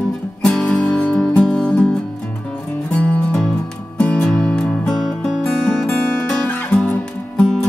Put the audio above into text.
(no speech)